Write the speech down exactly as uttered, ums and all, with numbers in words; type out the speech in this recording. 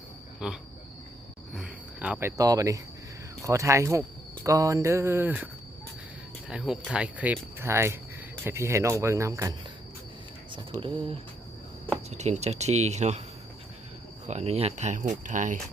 ເນາະ ເອົາໄປຕໍ່ບັດນີ້ ຂໍຖ່າຍຮູບກ່ອນເດີ ຖ່າຍຮູບ ถ่ายคลิป ถ่ายให้พี่ให้น้องเบิ่งน้ำกัน สาธุเด้อ เจ้าถิ่นเจ้าที่เนาะ ขออนุญาตถ่ายรูปถ่าย